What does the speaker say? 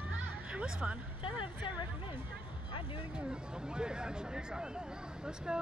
It was fun. 10 out of 10 recommend. I'd do it again. Me too, actually. It's not that bad. Let's go.